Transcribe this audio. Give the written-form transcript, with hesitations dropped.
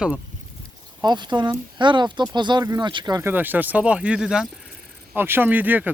Her hafta pazar günü açık arkadaşlar. Sabah 7'den akşam 7'ye kadar.